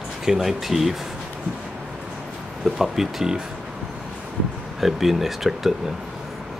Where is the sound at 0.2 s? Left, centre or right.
Centre.